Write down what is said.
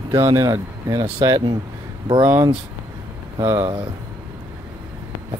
Done in a satin bronze. I